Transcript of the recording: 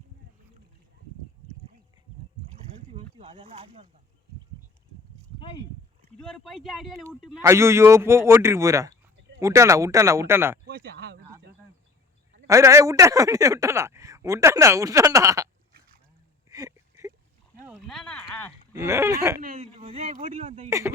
இது ஒரு பைத்தியம் அடியால விட்டு. ஐயோ, போ, ஓட்டிருக்கு போயிரா. விட்டான்டா, விட்டான்டா, விட்டான்டா. போச்சா? ஐரா, ஏ விட்டான்டா, விட்டான்டா, விட்டான்டா, விட்டான்டா. என்னண்ணா? என்ன? ஓட்டில் வந்து.